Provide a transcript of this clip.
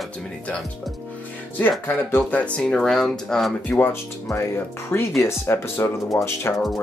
Too many times, but so yeah, kind of built that scene around. If you watched my previous episode of the Watchtower where